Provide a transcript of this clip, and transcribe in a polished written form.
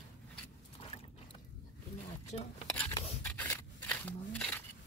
다 끼워놨죠?